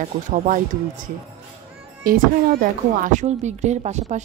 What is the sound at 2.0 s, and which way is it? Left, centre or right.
A woman's voice, right.